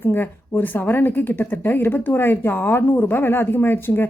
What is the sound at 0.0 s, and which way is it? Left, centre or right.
A woman's voice, left.